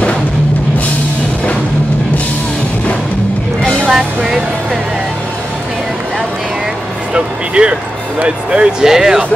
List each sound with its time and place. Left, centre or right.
3.9 s music: centre
7.2 s music: right
8.5 s speech: centre